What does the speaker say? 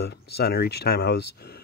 center each time I was